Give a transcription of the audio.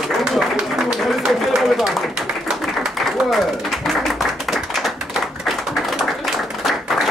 Respecter les compétences. Ouais.